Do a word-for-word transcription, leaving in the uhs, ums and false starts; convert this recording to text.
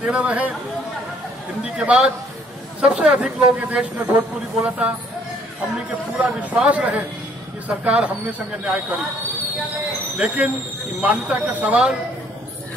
तेरह रहे। हिंदी के बाद सबसे अधिक लोग ये देश में भोजपुरी बोलता। हमने के पूरा विश्वास रहे कि सरकार हमने संगे न्याय करी, लेकिन मान्यता के सवाल।